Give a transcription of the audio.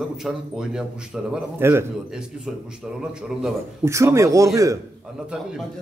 Uçan oynayan kuşları var ama uçmuyor. Eski soy kuşları olan Çorum'da var. Uçurmuyor, Ama korkuyor. Niye? Anlatabiliyor muyum?